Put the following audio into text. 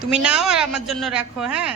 তুমি নাও আর আমার জন্য রাখো। হ্যাঁ।